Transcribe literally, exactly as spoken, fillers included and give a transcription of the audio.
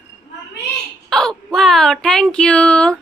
Oh wow, thank you.